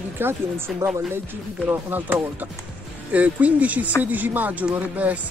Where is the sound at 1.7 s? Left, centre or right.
Right.